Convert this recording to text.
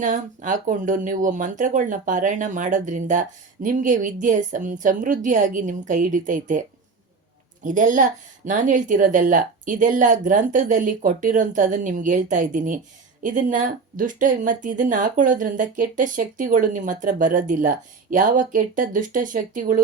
ಹಾಕ್ಕೊಂಡು ನೀವು ಮಂತ್ರಗಳನ್ನ ಪಾರಾಯಣ ಮಾಡೋದ್ರಿಂದ ನಿಮಗೆ ವಿದ್ಯೆ ಸಮೃದ್ಧಿಯಾಗಿ ನಿಮ್ಮ ಕೈ ಹಿಡಿತೈತೆ. ಇದೆಲ್ಲ ನಾನು ಹೇಳ್ತಿರೋದೆಲ್ಲ, ಇದೆಲ್ಲ ಗ್ರಂಥದಲ್ಲಿ ಕೊಟ್ಟಿರೋಂಥದ್ದನ್ನು ನಿಮ್ಗೆ ಹೇಳ್ತಾ ಇದ್ದೀನಿ. ಇದನ್ನು ದುಷ್ಟ ಮತ್ತು ಇದನ್ನು ಹಾಕೊಳ್ಳೋದ್ರಿಂದ ಕೆಟ್ಟ ಶಕ್ತಿಗಳು ನಿಮ್ಮ ಹತ್ರ ಬರೋದಿಲ್ಲ. ಯಾವ ಕೆಟ್ಟ ದುಷ್ಟ ಶಕ್ತಿಗಳು.